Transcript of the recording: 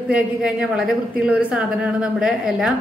വൃത്തിയാക്കി കഴിഞ്ഞാൽ വളരെ വൃത്തിയുള്ള ഒരു സാധനമാണ് നമ്മുടെ ഇല.